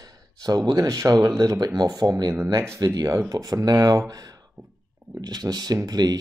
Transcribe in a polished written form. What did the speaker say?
So we're going to show a little bit more formally in the next video, but for now, we're just going to simply